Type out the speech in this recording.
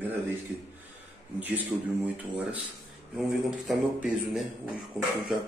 Primeira vez que em dias que eu durmo 8 horas. E vamos ver quanto que tá meu peso, né? Hoje, quanto eu já